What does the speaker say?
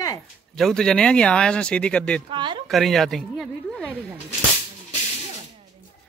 जाऊ तो जने हैं कि हाँ ऐसे सीधी कर दे करी जाती।